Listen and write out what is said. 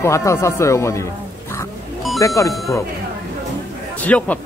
그거 같아서 샀어요, 어머니. 딱 때깔이 좋더라고. 지역화폐.